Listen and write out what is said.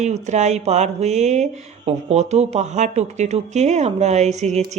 উতরাই পার হয়ে কত পাহাড় টপকে টপকে আমরা এসে গেছি।